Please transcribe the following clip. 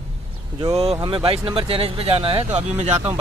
जो हमें 22 number channel पे जाना है, तो अभी मैं जाता हूँ।